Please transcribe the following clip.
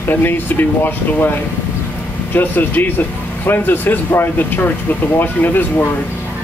that needs to be washed away. Just as Jesus cleanses his bride, the church, with the washing of his word,